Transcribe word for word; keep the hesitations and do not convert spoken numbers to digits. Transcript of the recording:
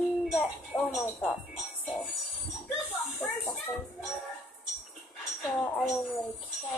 That, oh my god, so disgusting. But I don't really care.